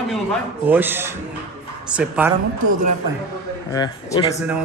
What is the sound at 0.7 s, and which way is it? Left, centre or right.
Speech, centre.